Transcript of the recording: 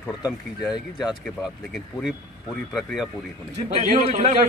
कठोरतम की जाएगी जांच के बाद, लेकिन पूरी प्रक्रिया पूरी होनी चाहिए।